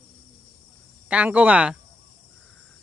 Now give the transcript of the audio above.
Kangkung ah.